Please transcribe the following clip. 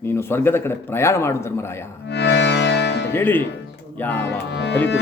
ನೀನು ಸ್ವರ್ಗದ ಕಡೆ ಪ್ರಯಾಣ ಮಾಡು ಧರ್ಮರಾಯ ಅಂತ ಹೇಳಿ ಯಾವ ಕಲಿಪುರುಷ.